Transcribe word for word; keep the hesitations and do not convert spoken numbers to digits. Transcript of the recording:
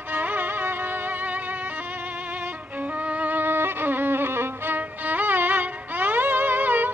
(no speech)